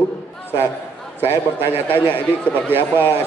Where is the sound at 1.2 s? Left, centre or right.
Right.